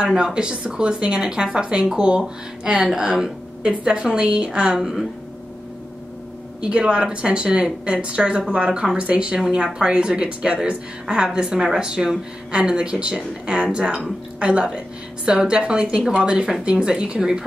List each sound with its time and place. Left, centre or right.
0.0 s speech: right
3.6 s a woman's voice: right
6.6 s speech: right